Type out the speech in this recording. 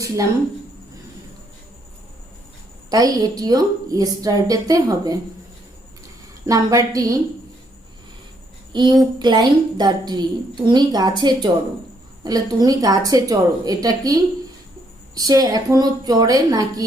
ছিলাম, তাই এটিও ইয়েস্টারডেতে হবে। Number D, you climb the tree, তুমি গাছে চড়ো। তাহলে তুমি গাছে চড়ো, এটা কি সে এখনো চড়ে নাকি?